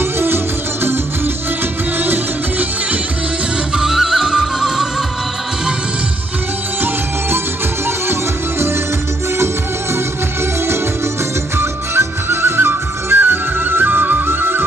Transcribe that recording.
(no speech)